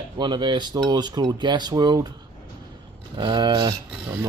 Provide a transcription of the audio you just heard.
One of our stores called Gasworld. I'm